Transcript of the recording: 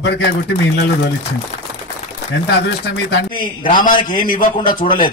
కొబ్బరికాయ కొట్టి మీ ఇళ్లలో తోలిచ్చింది. ఎంత అదృష్టం మీ తండ్రి. గ్రామానికి ఏమి ఇవ్వకుండా చూడలేదు.